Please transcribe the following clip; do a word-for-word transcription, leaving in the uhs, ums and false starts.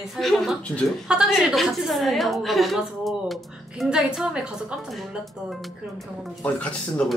살거나 진짜요? 화장실도 같이 쓰는 경우가 많아서 굉장히 처음에 가서 깜짝 놀랐던 그런 경험이 있어요. 아니, 같이 쓴다고요?